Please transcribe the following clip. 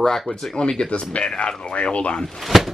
Rockwood. Let me get this bed out of the way. Hold on.